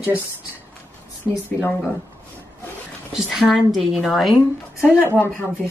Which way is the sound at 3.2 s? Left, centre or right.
Centre.